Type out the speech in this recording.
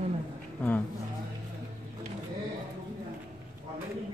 À.